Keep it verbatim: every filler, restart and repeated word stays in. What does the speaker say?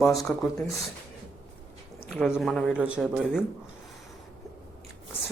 Bhaskar cookings. ఈరోజు మన video చేయబోయేది.